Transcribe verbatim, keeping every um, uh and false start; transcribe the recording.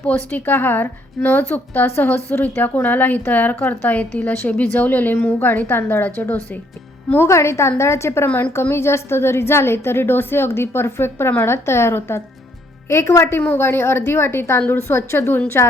पौष्टिक आहार न चुकता सहजरित्या कुणालाही तयार करता येतील असे भिजवलेले मूग आणि तांदळाचे डोसे. मूग आणि तांदळाचे प्रमाण कमी जास्त जरी झाले तरी डोसे अगदी परफेक्ट प्रमाणात तयार होतात. एक वाटी मूग आणि अर्धी वाटी तांदूळ स्वच्छ धुवून चार.